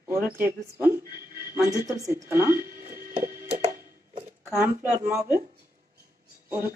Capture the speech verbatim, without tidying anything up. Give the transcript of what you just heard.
ஒரு table spoon மஞ்சத்தூள் சேர்த்துக்கலாம். கார்ன்ஃப்ளவர் மாவு ஒரு